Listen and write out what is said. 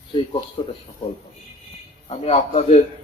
সেই কষ্টটা সফল হবে। আমি আপনাদের।